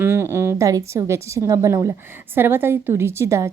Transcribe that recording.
डाळीत शेवग्याच्या शेंगा बनवल्या. सर्वात आधी तुरीची डाळ.